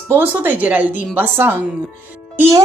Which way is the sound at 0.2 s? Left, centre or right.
Right.